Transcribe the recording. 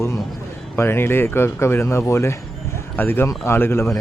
തോന്നുന്നു. പഴനിയിലേക്കൊക്കെ വരുന്ന പോലെ അധികം ആളുകൾ.